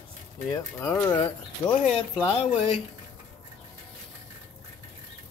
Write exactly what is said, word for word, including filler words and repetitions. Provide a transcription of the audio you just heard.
Yep, all right. Go ahead, fly away.